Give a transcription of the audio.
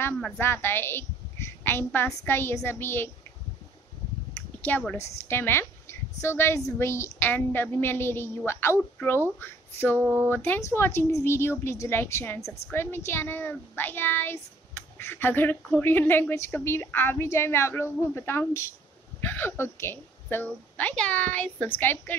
मज़ा आता है, एक टाइम पास का ये सभी एक क्या बोलो सिस्टम है। सो गाइज वही एंड अभी मैं ले रही हूँ outro. So thanks for watching this video, please do like share and subscribe my channel. Bye guys. अगर कोरियन लैंग्वेज कभी आ भी जाए मैं आप लोगों को बताऊंगी। Okay so bye guys, subscribe कर।